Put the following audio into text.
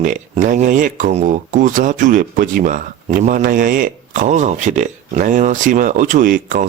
နဲ့နိုင်ငံရဲ့ဂုဏ်ကိုကိုယ်စားပြုတဲ့ပွဲကြီးမှာမြန်မာနိုင်ငံရဲ့ခေါင်းဆောင်ဖြစ်တဲ့နိုင်ငံတော်စီမံအုပ်ချုပ်ရေးကောင်